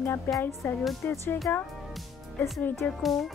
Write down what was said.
अपना प्यार ज़रूर दीजिएगा। इस वीडियो को।